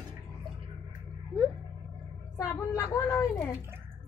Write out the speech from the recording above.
साबुन लगो ना इन्हें।